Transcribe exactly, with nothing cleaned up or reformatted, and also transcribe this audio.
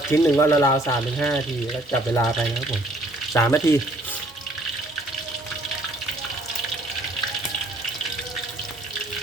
ชิ้นหนึ่งก็ราวๆสามถึงห้านาทีแล้วจับเวลาไปนะครับผมสามนาที